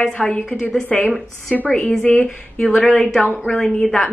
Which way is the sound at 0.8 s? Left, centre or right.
Left.